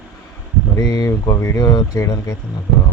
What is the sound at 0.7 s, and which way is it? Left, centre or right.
Speech, left.